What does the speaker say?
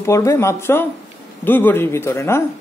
পড়বে মাত্র 2 ভরির ভিতরে না?